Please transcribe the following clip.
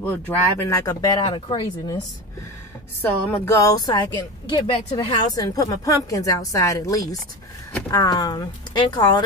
Driving like a bat out of craziness. So I'm gonna go so I can get back to the house and put my pumpkins outside at least. And call it.